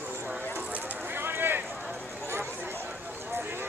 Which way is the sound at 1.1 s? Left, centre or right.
Right.